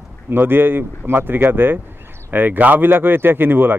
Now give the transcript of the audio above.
নদী মাতৃকাতে এই গাঁওবিলাকো এতিয়া কিনিব লাগে।